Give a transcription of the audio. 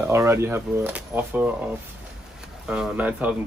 I already have an offer of 9,000.